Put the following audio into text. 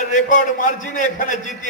Record মার্জিনে এখানে জিতিয়ে।